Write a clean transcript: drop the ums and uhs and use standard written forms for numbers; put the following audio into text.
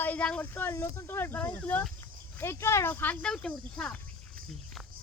এই যে আমার টয়লেট, নতুন টয়লেট বানাইছিল, এই টয়লেট ফাঁক দিয়ে উঠতে পড়ছে সাপ।